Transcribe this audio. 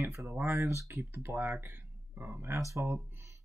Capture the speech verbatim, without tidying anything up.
For the lines, keep the black um, asphalt.